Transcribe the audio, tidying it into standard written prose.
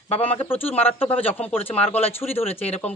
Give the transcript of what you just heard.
বাবা মাকে প্রচুর মারাত্মকভাবে জখম করেছে, মার গলায় ছুরি ধরেছে, এরকম।